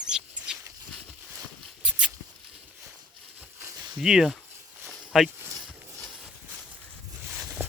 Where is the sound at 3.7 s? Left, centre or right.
Right.